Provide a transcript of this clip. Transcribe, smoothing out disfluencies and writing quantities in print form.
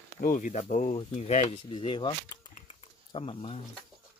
Ô, vida boa, que inveja desse bezerro, ó. Só mamãe.